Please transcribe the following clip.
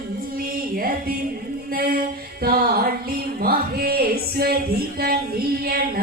ചൊല്ലിയതിന്ന് Kali Maheshwari കനിയണ.